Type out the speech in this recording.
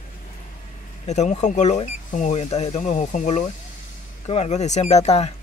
Hệ thống không có lỗi, đồng hồ hiện tại hệ thống đồng hồ không có lỗi. Các bạn có thể xem data.